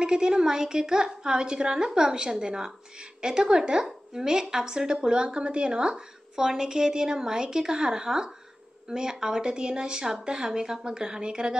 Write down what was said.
එකේ තියෙන මයික් එක පාවිච්චි කරන්න පර්මිෂන් දෙනවා. එතකොට මේ ඇප්ස් වලට පුළුවන්කම තියෙනවා ෆෝන් එකේ තියෙන මයික් එක හරහා මේ අවට තියෙන ශබ්ද හැම එකක්ම ග්‍රහණය කරගන්න.